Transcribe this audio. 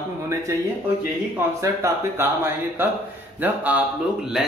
में होने चाहिए। और यही कॉन्सेप्ट आपके काम आएंगे कब, जब आप लोग लेंस।